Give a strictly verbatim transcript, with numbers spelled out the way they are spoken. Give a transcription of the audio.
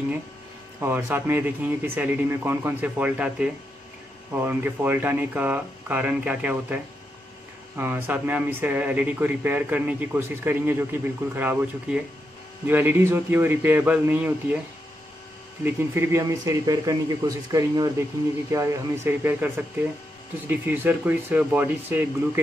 और साथ में ये देखेंगे कि इस L E D में कौन कौन से फॉल्ट आते हैं और उनके फॉल्ट आने का कारण क्या क्या होता है। आ, साथ में हम इस L E D को रिपेयर करने की कोशिश करेंगे जो कि बिल्कुल ख़राब हो चुकी है। जो एल ई डीज़ होती है वो रिपेयरेबल नहीं होती है, लेकिन फिर भी हम इसे रिपेयर करने की कोशिश करेंगे और देखेंगे कि क्या हम इसे रिपेयर कर सकते हैं। तो इस डिफ्यूज़र को इस बॉडी से ग्लू के।